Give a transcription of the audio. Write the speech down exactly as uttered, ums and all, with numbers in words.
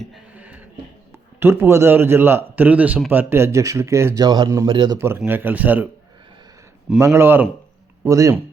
తూర్పుగోదావరి జిల్లా తెలుగుదేశం పార్టీ అధ్యక్షులు కెఎస్ జవహర్ను మర్యాదపూర్వకంగా కలిశారు. మంగళవారం ఉదయం.